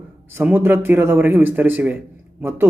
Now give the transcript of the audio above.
ಸಮುದ್ರ ತೀರದವರೆಗೆ ವಿಸ್ತರಿಸಿವೆ ಮತ್ತು.